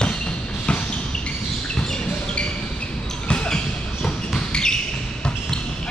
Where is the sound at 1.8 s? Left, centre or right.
Left.